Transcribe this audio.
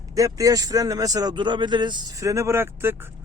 Debriyaj frenle mesela durabiliriz. Freni bıraktık.